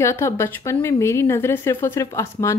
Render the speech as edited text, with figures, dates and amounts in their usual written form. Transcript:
क्या था, बचपन में मेरी नज़रें सिर्फ और सिर्फ आसमान।